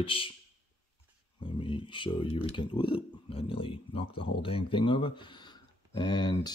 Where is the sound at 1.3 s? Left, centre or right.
Centre.